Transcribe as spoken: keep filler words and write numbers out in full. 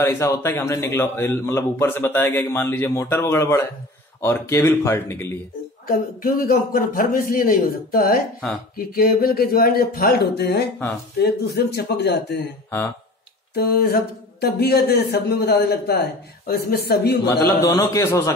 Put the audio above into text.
ऐसा होता है कि हमने निकला, मतलब ऊपर से बताया गया कि मान लीजिए मोटर वो गड़बड़ है और केबल फॉल्ट निकली है। क्योंकि कंफर्म इसलिए नहीं हो सकता है हाँ। कि केबल के ज्वाइंट जब फॉल्ट होते हैं हाँ। तो एक दूसरे में चिपक जाते हैं। हाँ। तो सब तब भी कहते हैं सब में बताने लगता है और इसमें सभी मतलब दोनों केस हो सकता।